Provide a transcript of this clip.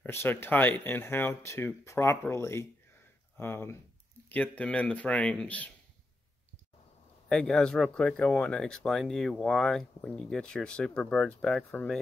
Are so tight and how to properly get them in the frames. Hey guys, real quick, I want to explain to you why when you get your Superbirds back from me,